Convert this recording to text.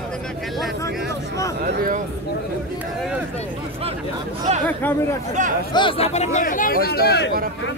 Kamera.